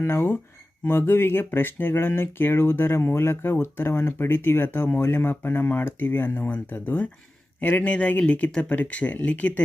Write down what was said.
ನಾವು ಮಗುವಿಗೆ ಪ್ರಶ್ನೆಗಳನ್ನು ಕೇಳುವುದರ ಮೂಲಕ ಉತ್ತರವನ್ನು ಪಡಿತೀವಿ ಅಥವಾ ಮೌಲ್ಯಮಾಪನ ಮಾಡ್ತೀವಿ ಅನ್ನುವಂಥದ್ದು. ಎರಡನೇದಾಗಿ ಲಿಖಿತ ಪರೀಕ್ಷೆ. ಲಿಖಿತ.